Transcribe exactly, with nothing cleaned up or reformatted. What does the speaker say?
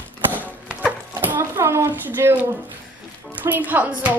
I don't know what to do. twenty pounds is a